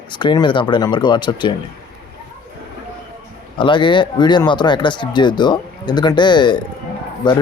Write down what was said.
Screen మీద కనపడే నెంబర్కి వాట్సాప్ చేయండి. అలాగే వీడియోని మాత్రం ఎక్కడ స్కిప్ చేయొద్దు, ఎందుకంటే.